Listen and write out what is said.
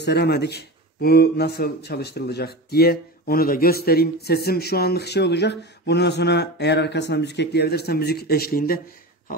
Gösteremedik. Bu nasıl çalıştırılacak diye onu da göstereyim. Sesim şu anlık şey olacak. Bundan sonra eğer arkasına müzik ekleyebilirsem müzik eşliğinde.